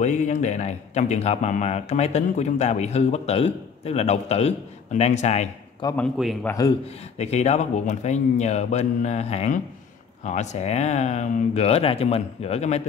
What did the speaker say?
Ý cái vấn đề này trong trường hợp mà cái máy tính của chúng ta bị hư bất tử, tức là đột tử, mình đang xài có bản quyền và hư, thì khi đó bắt buộc mình phải nhờ bên hãng họ sẽ gỡ ra cho mình, gỡ cái máy tính.